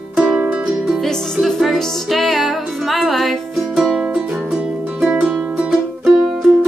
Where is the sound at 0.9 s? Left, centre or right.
Centre.